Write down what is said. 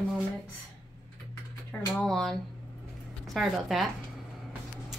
Moment. Turn them all on. Sorry about that.